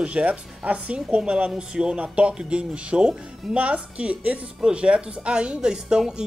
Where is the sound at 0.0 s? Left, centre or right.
Right.